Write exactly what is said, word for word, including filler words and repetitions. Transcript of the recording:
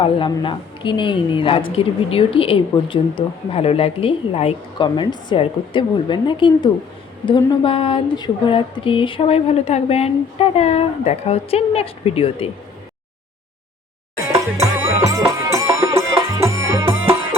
পারলাম না, কিনেই নিলাম। আজকের ভিডিওটি এই পর্যন্ত। ভালো লাগলে like, comment, share করতে ভুলবেন না কিন্তু। ধন্যবাদ, শুভরাত্রি, সবাই ভালো থাকবেন, টাটা। দেখা হচ্ছে নেক্সট ভিডিওতে।